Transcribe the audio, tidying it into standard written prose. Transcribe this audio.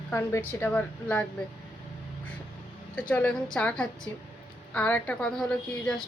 কারণ বেডশিট আবার লাগবে। তো চলো এখন চা খাচ্ছি। আর একটা কথা হলো কি, জাস্ট।